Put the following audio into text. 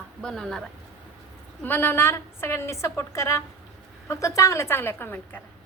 बनवणार आहे, बनवणार. सगळ्यांनी सपोर्ट करा, फक्त चांगल्या चांगल्या कमेंट करा.